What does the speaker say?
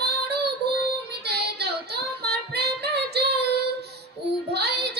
মরুভূমিতে দাও তোমার প্রেমের জল। উভয়।